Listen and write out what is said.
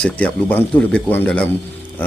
Setiap lubang tu lebih kurang dalam